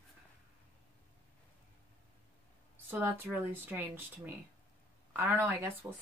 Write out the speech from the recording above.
So that's really strange to me. I don't know, I guess we'll